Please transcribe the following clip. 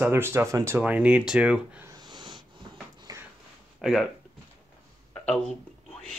Other stuff until I need to. I got a